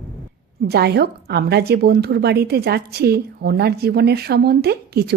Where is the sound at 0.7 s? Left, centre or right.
Right.